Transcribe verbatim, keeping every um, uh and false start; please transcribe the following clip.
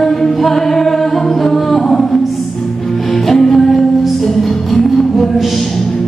Empire of laws and idols that you worship.